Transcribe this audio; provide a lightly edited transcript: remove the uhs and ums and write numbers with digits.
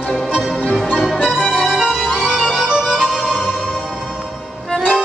(no speech)